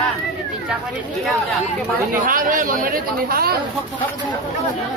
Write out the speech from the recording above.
Ditindihan we, Mang Medi tindihan.